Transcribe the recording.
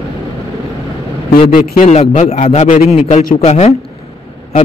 ये देखिए लगभग आधा बेरिंग निकल चुका है। अब।